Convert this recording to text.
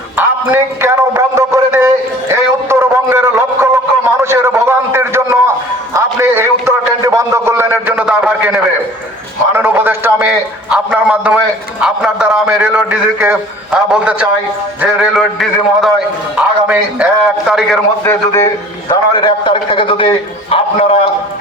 আপনি কেন বন্ধ করে দিয়ে এই উত্তরবঙ্গের লক্ষ লক্ষ মানুষের ভোগান্তির জন্য আপনি এই উত্তরা ট্রেনটি বন্ধ করলেন, এর জন্য দায়ভার কে নেবে? মাননীয় উপদেষ্টা, আমি আপনার মাধ্যমে, আপনার দ্বারা আমি রেলওয়ে ডিজিকে বলতে চাই যে রেলওয়ে ডিজি মহোদয়, আগামী 1 তারিখের মধ্যে যদি, জানুয়ারির 1 তারিখ থেকে যদি আপনারা